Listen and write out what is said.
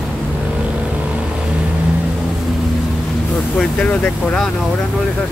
Los puentes los decoraban, ahora no les hacen.